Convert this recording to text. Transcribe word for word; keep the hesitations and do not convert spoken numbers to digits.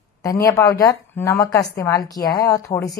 धनिया पाउडर, नमक का इस्तेमाल किया है और थोड़ी सी।